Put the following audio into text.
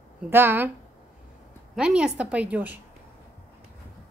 Да. На место пойдешь.